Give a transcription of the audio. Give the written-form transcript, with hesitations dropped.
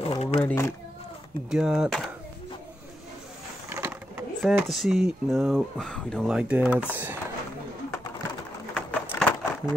Already got fantasy. No, we don't like that. Here.